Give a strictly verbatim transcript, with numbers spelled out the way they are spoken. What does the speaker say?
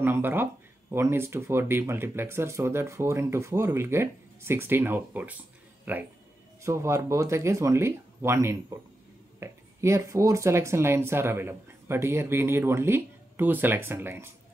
Number of one is to four demultiplexer, so that four into four will get sixteen outputs, right? So for both the case only one input, right? Here four selection lines are available, but here we need only two selection lines.